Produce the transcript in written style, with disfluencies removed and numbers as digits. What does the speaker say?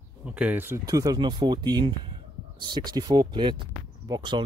Okay, so 2014 64 plate Vauxhall.